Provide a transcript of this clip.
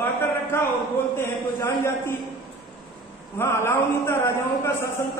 कर रखा और बोलते हैं तो जान जाती। वहां अलाव नहीं था, राजाओं का शासन था।